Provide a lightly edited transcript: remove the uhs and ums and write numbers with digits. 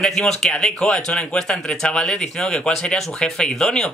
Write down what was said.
Decimos que Adecco ha hecho una encuesta entre chavales diciendo que cuál sería su jefe idóneo.